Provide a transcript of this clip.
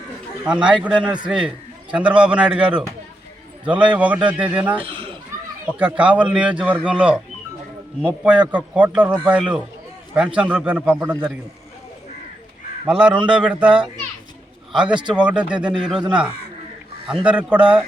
మా నాయకుడైన శ్రీ చంద్రబాబు నాయుడు గారు జూలై 1వ తేదీన ఒక్క కావలి నియోజకవర్గంలో 31 కోట్ల రూపాయలు పెన్షన్ రూపాయలు పంపడం జరిగింది. మళ్ళా రెండో విడత ఆగస్టు 1వ తేదీన ఈ రోజున అందరికి కూడా.